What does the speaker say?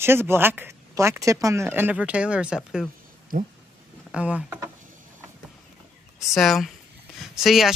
She has a black tip on the end of her tail, or is that poo? No. Oh, well. So yeah.